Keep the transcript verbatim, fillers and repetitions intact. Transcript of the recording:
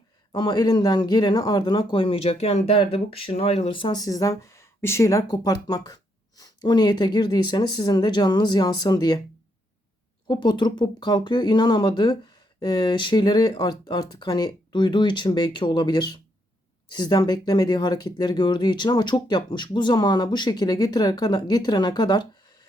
Ama elinden geleni ardına koymayacak. Yani derdi bu kişinin ayrılırsan sizden bir şeyler kopartmak. O niyete girdiyseniz sizin de canınız yansın diye. Hop oturup hop kalkıyor. İnanamadığı e, şeyleri artık hani duyduğu için belki olabilir. Sizden beklemediği hareketleri gördüğü için ama çok yapmış. Bu zamana bu şekilde getirene kadar, getirene kadar.